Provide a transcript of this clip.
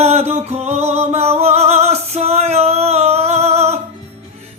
고마웠어요.